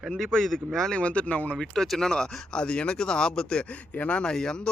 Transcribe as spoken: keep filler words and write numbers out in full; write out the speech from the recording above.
கண்டிப்பாக இதுக்கு மேலே வந்துட்டு நான் உன்னை விட்டு வச்சேன்னா அது எனக்கு தான் ஆபத்து. ஏன்னா நான் எந்த